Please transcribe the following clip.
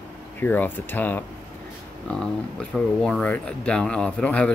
Here off the top. It's probably worn right down off. I don't have it.